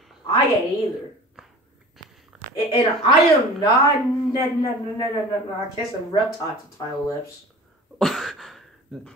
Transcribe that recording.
I ain't either. And I am not kissing reptile lips.